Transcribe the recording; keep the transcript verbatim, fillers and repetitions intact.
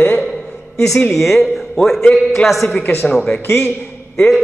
इसीलिए वो एक क्लासिफिकेशन हो गए कि एक।